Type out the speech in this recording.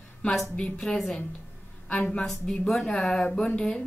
Must be present and must be bonded.